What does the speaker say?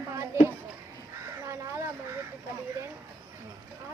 மாதேஷ். நான் 4ஆம் வகுப்பு படிக்கிறேன்.